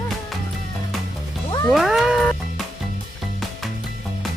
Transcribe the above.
Wow.